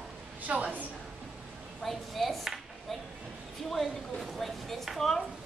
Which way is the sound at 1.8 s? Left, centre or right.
Centre.